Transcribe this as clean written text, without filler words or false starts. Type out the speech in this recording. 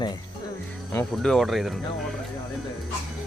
നമ്മൾ food order ചെയ്തിട്ടുണ്ട്.